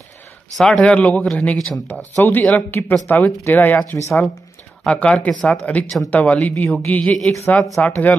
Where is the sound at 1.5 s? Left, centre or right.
Centre.